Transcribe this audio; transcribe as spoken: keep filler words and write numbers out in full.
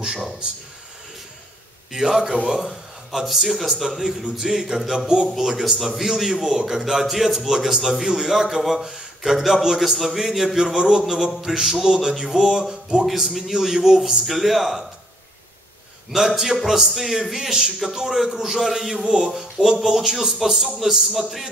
Нарушалось. Иакова от всех остальных людей, когда Бог благословил его, когда Отец благословил Иакова, когда благословение первородного пришло на него, Бог изменил его взгляд на те простые вещи, которые окружали его. Он получил способность смотреть.